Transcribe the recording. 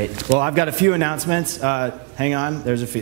Well, I've got a few announcements. Hang on. There's a few.